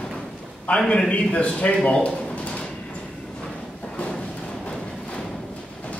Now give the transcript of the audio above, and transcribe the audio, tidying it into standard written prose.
I'm going to need this table.